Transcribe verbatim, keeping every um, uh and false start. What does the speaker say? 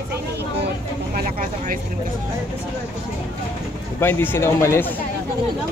Sa iniikot. Pang malakas ang ice cream kasi. Diba hindi sila umalis?